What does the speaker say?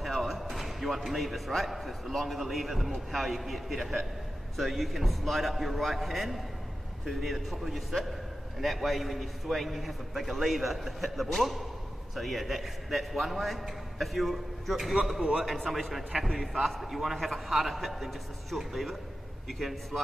Power, you want levers, right? Because the longer the lever, the more power you can get, better hit. So you can slide up your right hand to near the top of your stick, and that way when you swing, you have a bigger lever to hit the ball. So yeah, that's one way. If you got the ball and somebody's going to tackle you fast, but you want to have a harder hit than just a short lever, you can slide.